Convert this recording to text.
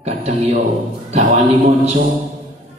Kadang yo gak wani maca.